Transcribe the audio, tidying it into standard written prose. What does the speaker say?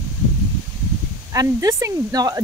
And this thing